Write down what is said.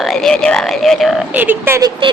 এদিকটা এদিকটা।